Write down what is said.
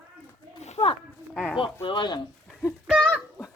Frog. อ่า Frog แปลว่าหยัง